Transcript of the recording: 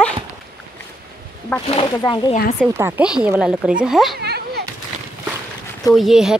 बाद में लेके जाएंगे यहाँ से उतार के, ये वाला लकड़ी जो है। तो ये है।